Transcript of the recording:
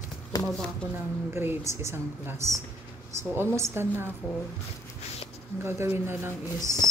Bumaba ako ng grades isang class. So, almost done na ako. Ang gagawin na lang is